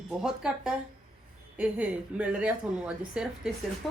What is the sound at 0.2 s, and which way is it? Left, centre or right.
A woman's voice, centre.